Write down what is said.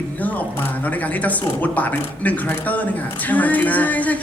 Inner ออกมาเนาะในการที่จะสวมบทบาทเป็นหนึ่ง character หนึ่งอะใช่ไหมจีน่า ใช่ใช่.